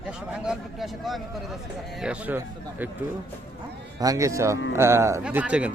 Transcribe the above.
150 একটু ভাঙ্গে দিচ্ছে কিন্তু।